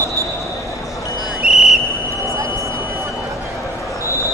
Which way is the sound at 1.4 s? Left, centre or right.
Centre.